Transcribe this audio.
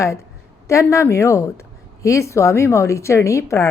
त्यांना मिळोत ही स्वामी माऊली चरणी प्रार्थना.